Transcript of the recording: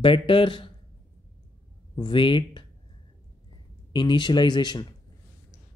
Better weight initialization.